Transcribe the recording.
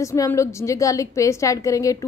इसमें हम लोग ginger garlic paste add करेंगे। 2